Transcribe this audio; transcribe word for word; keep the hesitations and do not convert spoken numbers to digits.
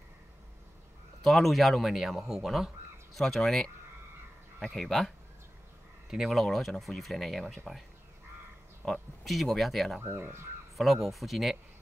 သွားလို့ရတော့မယ့်နေရာမဟုတ်ဘူးပေါ့နော်။ဆိုတော့ကျွန်တော်လည်းလိုက်ခဲ့ပါ။ဒီနေ့ vlog ကိုတော့ကျွန်တော် Fuji Film နဲ့ရိုက်မှာဖြစ်ပါတယ်။အော်ကြည့်ကြည့်ပေါ့ဗျာတရားလားဟို vlog ကို Fuji နဲ့။